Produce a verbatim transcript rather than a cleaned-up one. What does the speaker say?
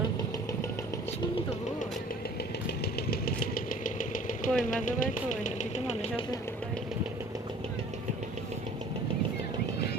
সুন্দর। কই মাঝে ভাই কই, এদিকে মানুষ আছে।